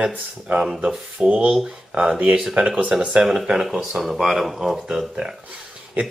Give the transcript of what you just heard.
The Fool, the Ace of Pentacles, and the Seven of Pentacles on the bottom of the deck. It